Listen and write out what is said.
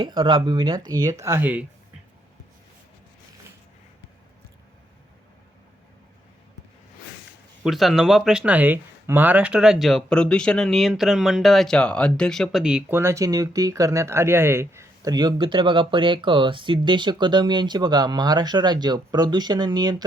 राबविण्यात येत आहे. पुढचा नववा प्रश्न आहे, महाराष्ट्र राज्य प्रदूषण नियंत्रण मंडळाच्या अध्यक्षपदी कोणाची नियुक्ती करण्यात आली आहे? तर योग्य उत्तर बघा पर्याय क, सिद्धेश कदम यांची बघा महाराष्ट्र राज्य प्रदूषण नियंत्रण.